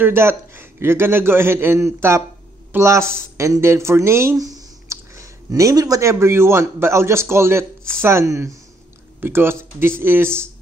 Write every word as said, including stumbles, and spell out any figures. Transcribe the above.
After that, you're gonna go ahead and tap plus, and then for name, name it whatever you want, but I'll just call it Sun because this is